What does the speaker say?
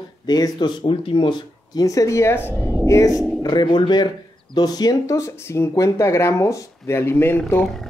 De estos últimos 15 días es revolver 250 gramos de alimento.